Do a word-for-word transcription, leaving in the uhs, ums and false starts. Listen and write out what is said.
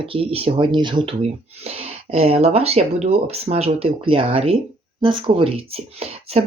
Такий і сьогодні зготую. Лаваш я буду обсмажувати в клярі на сковорідці. Це